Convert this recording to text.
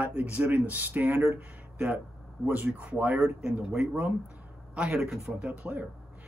Exhibiting the standard that was required in the weight room, I had to confront that player.